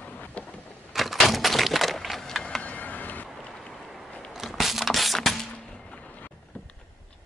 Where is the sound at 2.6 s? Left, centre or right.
Left.